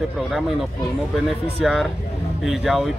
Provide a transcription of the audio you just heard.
Programa y nos pudimos beneficiar y ya hoy.